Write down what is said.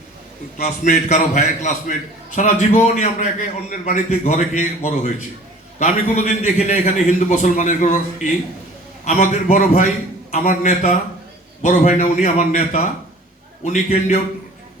Classmate, কারো ভাইয়ের classmate, সারা জীবনই আমরা একে অন্যের বাড়িতে ঘরে খেয়ে বড় হয়েছি। তা আমি কোনোদিন দেখি না এখানে হিন্দু মুসলমানের কোনো ই। আমাদের বড় ভাই আমার নেতা, বড় ভাই না, উনি আমার নেতা, উনি কেন্দ্রীয়।